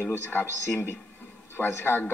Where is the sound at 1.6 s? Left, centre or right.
Left.